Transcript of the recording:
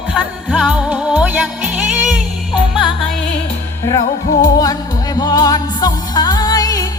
คันเขายังมี ผู้ใหม่ เราควรอวยพรส่งท้าย